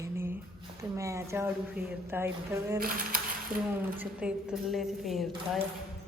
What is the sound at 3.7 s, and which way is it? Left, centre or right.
A woman's voice, centre.